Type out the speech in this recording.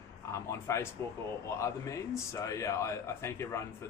on Facebook or other means. So yeah, I thank everyone for